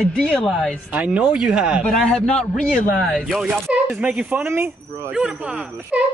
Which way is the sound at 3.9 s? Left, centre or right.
Centre.